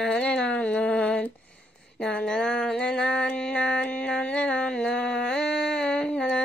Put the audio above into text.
On and on and on. On and on and on and on and on and on.